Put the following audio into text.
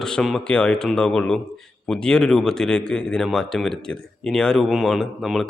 വർഷമൊക്കെ ആയിട്ടുണ്ടാവുള്ളൂ പുതിയൊരു രൂപത്തിലേക്ക് ഇതിനെ മാറ്റം വരുത്തിയത്. ഇനി ആ രൂപമാണ് നമ്മൾ.